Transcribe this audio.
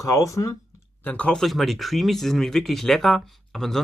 kaufen, dann kauft euch mal die Creamies, die sind nämlich wirklich lecker. Aber ansonsten